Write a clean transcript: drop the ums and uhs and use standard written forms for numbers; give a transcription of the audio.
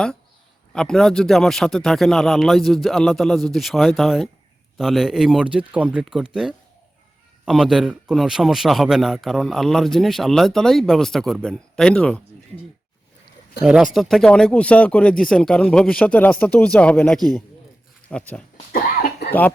আপনারা যদি আমার সাথে থাকেন আর আল্লাহ তাআলা যদি সহায়তা হয়, তাহলে এই মসজিদ কমপ্লিট করতে আমাদের কোনো সমস্যা হবে না, কারণ আল্লাহর জিনিস আল্লাহ তাআলাই ব্যবস্থা করবেন, তাই তো? রাস্তার থেকে অনেক উঁচা করে দিয়েছেন, কারণ ভবিষ্যতে রাস্তা তো উঁচা হবে নাকি? আচ্ছা, তো।